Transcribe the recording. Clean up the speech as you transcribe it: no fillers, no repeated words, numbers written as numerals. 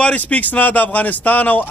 وارث سپیکس نه د افغانستان او.